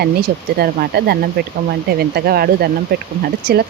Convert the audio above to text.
అన్నీ చెప్తున్నారు అనమాట. దండం పెట్టుకోమంటే వింతగా వాడు దండం పెట్టుకున్నాడు. చిలక.